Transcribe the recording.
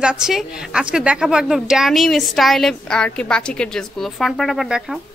যাচ্ছি আজকে দেখাবো একদম ড্যানিম স্টাইলে আর কি বাটিকের ড্রেসগুলো। ফ্রন্ট পার্ট আবার দেখাও।